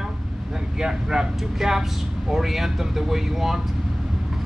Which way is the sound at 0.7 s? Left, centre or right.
Centre.